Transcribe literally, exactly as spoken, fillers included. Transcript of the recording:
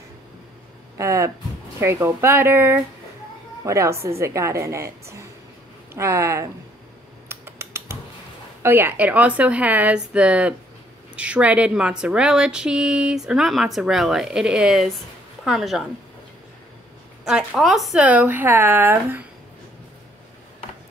Uh, Kerrygold butter. What else has it got in it? Uh, oh yeah, it also has the shredded mozzarella cheese, or not mozzarella, it is Parmesan. I also have